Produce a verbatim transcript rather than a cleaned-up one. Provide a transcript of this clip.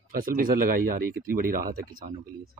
फसल भी सर लगाई जा रही है, कितनी बड़ी राहत है किसानों के लिए?